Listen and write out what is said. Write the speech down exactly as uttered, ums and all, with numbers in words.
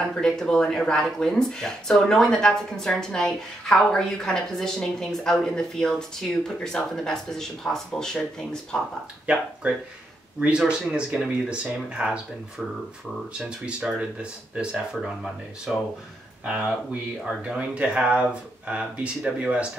Unpredictable and erratic winds. Yeah. So knowing that that's a concern tonight, how are you kind of positioning things out in the field to put yourself in the best position possible should things pop up? Yeah, great. Resourcing is gonna be the same it has been for, for since we started this, this effort on Monday. So uh, we are going to have uh, B C W S.